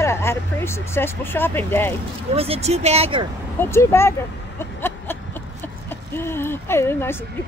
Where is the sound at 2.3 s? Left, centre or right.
Right.